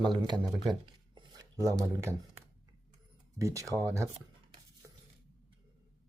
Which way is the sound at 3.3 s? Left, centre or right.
Centre.